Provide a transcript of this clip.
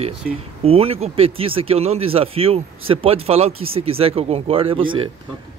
Sim. O único petista que eu não desafio, você pode falar o que você quiser que eu concordo, é você.